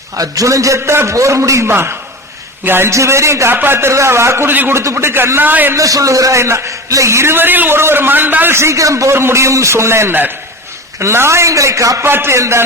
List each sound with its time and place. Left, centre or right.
0.2 s a man's voice: right
1.7 s a man's voice: right
2.9 s a man's voice: right
3.5 s a man's voice: right
5.7 s a man's voice: right
6.4 s a man's voice: right
7.3 s a man's voice: right
8.5 s speech: right
9.1 s a man's voice: right
10.1 s a man's voice: right
11.0 s speech: right
12.0 s a man's voice: right
12.3 s a man's voice: right